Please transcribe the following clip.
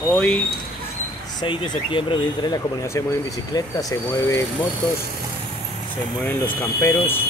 Hoy, 6 de septiembre de 2003, la comunidad se mueve en bicicleta, se mueve en motos, se mueven los camperos.